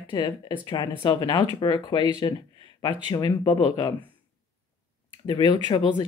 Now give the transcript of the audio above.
As trying to solve an algebra equation by chewing bubblegum. The real troubles are